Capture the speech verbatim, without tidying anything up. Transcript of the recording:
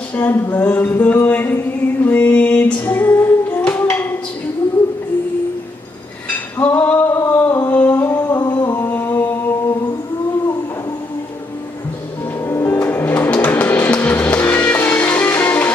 And love the way we turned out to be. Oh.